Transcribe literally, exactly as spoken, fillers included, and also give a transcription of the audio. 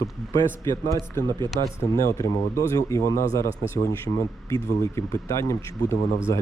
Без п'ятнадцяти на п'ятнадцять не отримала дозвіл, і вона зараз на сьогоднішній момент під великим питанням, чи буде вона взагалі.